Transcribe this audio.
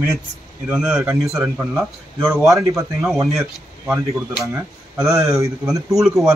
Minutes இது வந்து கண்டினியூஸாக ரன் பண்ணலாம். இதோட வாரண்டி பார்த்தீங்கன்னா 1 இயர் வாரண்டி கொடுத்துட்றாங்க. அதாவது இதுக்கு வந்து டூலுக்கு.